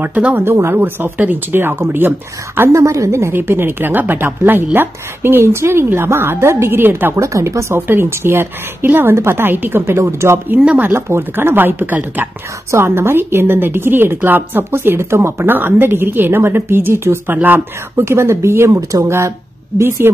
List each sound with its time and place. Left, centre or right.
0.0 s speech: right
0.5 s a woman's voice: right
0.7 s a woman's voice: right
2.7 s a woman's voice: right
7.2 s speech: right
7.8 s a woman's voice: right
10.5 s speech: centre
10.9 s a woman's voice: right
15.4 s a woman's voice: right
18.0 s a woman's voice: right
18.8 s speech: right
19.0 s a woman's voice: right